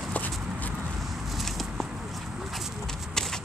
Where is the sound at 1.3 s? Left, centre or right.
Centre.